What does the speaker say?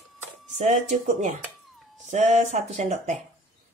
Secukupnya, 1 sendok teh.